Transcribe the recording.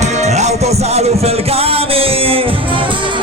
Auto za lufelkami.